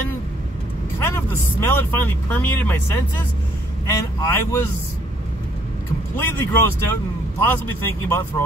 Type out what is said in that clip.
Kind of the smell had finally permeated my senses, and I was completely grossed out and possibly thinking about throwing.